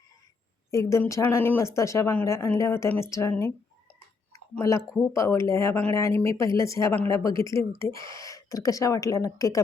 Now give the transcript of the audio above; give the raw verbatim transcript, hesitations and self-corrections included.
एकदम छान आणि मस्त अशा बांगड्या आणल्या होत्या मिस्टरांनी. मला खूप आवडल्या ह्या बांगड्या आणि मी पहिलंच ह्या बांगड्या बघितले होते. तर कशा वाटल्या नक्की.